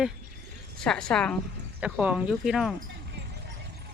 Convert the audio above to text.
สะสางเจ้าของอยู่พี่น้อง